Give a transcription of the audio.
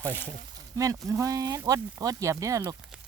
แม่นแม่นอดอดเหยียบเด้อลูก